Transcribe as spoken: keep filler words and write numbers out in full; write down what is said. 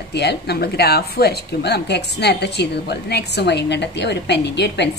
കണ്ടെത്തിയാൽ നമ്മൾ ഗ്രാഫ് വരയ്ക്കുമ്പോൾ നമുക്ക് എക്സ് നേരത്തെ ചെയ്തതുപോലെ തന്നെ എക്സും വൈയും കണ്ടെത്തിയ ഒരു പെന്നിന്റെ ഒരു പെൻസിൽ.